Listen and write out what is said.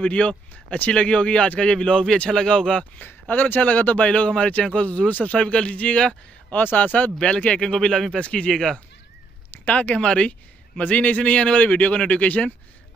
Video अच्छी लगी होगी, आज का ये व्लॉग भी अच्छा लगा होगा। अगर अच्छा लगा तो भाई लोग हमारे चैनल को ज़रूर सब्सक्राइब कर लीजिएगा और साथ साथ बेल के आइकन को भी लाजमी प्रेस कीजिएगा ताकि हमारी मज़ीद नई से नई आने वाली वीडियो का नोटिफिकेशन।